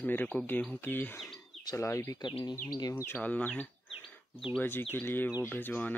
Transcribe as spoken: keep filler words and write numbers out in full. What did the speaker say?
मेरे को गेहूं की चलाई भी करनी है, गेहूं चालना है, बुआ जी के लिए वो भिजवाना।